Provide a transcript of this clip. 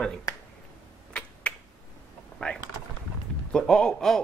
Bye. Oh.